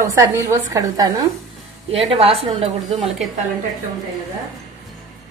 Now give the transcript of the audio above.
ఒకసారి నీళ్ళు పోసి కడుగుతాను. ఏంటంటే వాసన ఉండకూడదు, మొలకెత్తాలంటే అట్లా ఉంటాయి కదా.